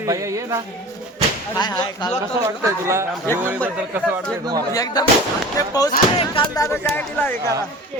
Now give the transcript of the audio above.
भैया, ये ना. कसं वाटतंय तुला दिवाळीबद्दल? कसं वाटतंय तुम्हाला? एकदम ते पाऊस काल दादाच्या आयडीला हे करा.